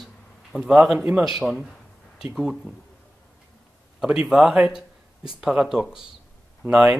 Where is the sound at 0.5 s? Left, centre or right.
Centre.